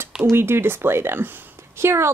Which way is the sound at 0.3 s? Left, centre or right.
Right.